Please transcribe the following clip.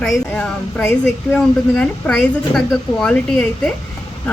Price ఎక్కువే ఉంటుంది కానీ ప్రైస్కి తగ్గ క్వాలిటీ అయితే.